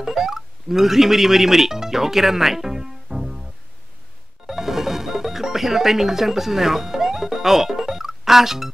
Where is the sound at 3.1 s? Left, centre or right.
Right.